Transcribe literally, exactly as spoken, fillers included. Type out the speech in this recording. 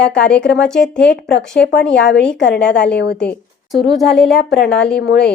या कार्यक्रमाचे थेट प्रक्षेपण यावेळी करण्यात आले होते. सुरू झालेल्या प्रणालीमुळे.